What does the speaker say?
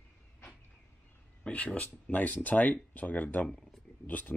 Make sure it's nice and tight. So I got to double just to